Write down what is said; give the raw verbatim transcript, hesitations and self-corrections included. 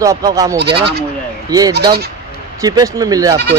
तो आपका काम हो गया ना? काम हो जाएगा। ये एकदम चीपेस्ट में मिल रहा है आपको।